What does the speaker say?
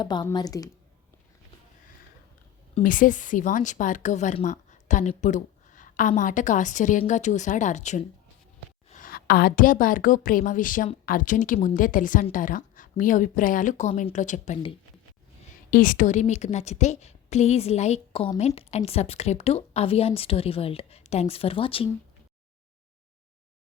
బామ్మర్ది. మిసెస్ శివాంశ్ భార్గవ్ వర్మ తనిప్పుడు. ఆ మాటకు ఆశ్చర్యంగా చూశాడు అర్జున్. ఆద్య భార్గవ్ ప్రేమ విషయం అర్జున్కి ముందే తెలుసంటారా? మీ అభిప్రాయాలు కామెంట్లో చెప్పండి. ఈ స్టోరీ మీకు నచ్చితే please like, comment and subscribe to Avian Story World. Thanks for watching.